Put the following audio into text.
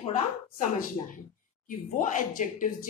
थोड़ा समझना है कि वो एडजेक्टिव्स।